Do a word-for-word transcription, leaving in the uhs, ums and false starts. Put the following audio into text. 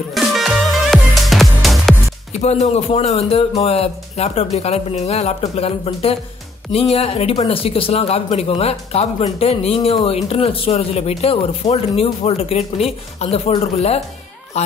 இப்போ வந்து உங்கள் ஃபோனை வந்து லேப்டாப்லேயே கனெக்ட் பண்ணிடுங்க. லேப்டாப்பில் கனெக்ட் பண்ணிட்டு நீங்கள் ரெடி பண்ண ஸ்டிக்கர்ஸ்லாம் காப்பி பண்ணிக்கோங்க. காப்பி பண்ணிட்டு நீங்கள் இன்டர்னல் ஸ்டோரேஜில் போய்ட்டு ஒரு folder, new folder create பண்ணி அந்த ஃபோல்டருக்குள்ளே.